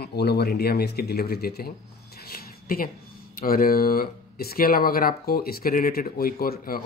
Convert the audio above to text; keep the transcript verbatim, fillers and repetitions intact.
All over India में इसकी delivery देते हैं, ठीक है। और इसके अलावा अगर आपको इसके रिलेटेड एक और।